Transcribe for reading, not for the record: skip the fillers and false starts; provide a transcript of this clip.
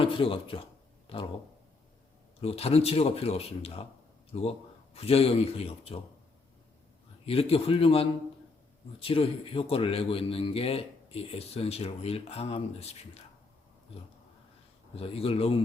필요가 없죠. 따로. 그리고 다른 치료가 필요가 없습니다. 그리고 부작용이 거의 없죠. 이렇게 훌륭한 치료 효과를 내고 있는 게 이 에센셜 오일 항암 레시피입니다. 그래서 이걸 너무